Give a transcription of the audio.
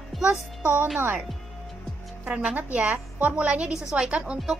plus toner. Keren banget ya. Formulanya disesuaikan untuk